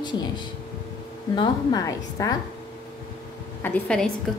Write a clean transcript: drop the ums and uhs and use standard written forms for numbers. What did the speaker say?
Normais, tá? A diferença é que eu